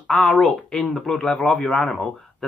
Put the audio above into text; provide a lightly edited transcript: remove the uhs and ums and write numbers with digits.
are up in the blood level of your animal,